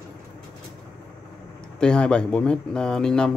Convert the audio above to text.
T27 4m05.